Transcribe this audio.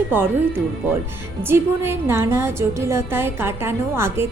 বড়ই দুর্বল। জীবনের নানা জটিলতায় কাটানো আগে।